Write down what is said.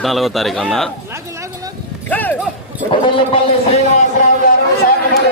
14వ తారీఖు అన్న. వదిలిపల్లి శ్రీనివాసరావు గారు.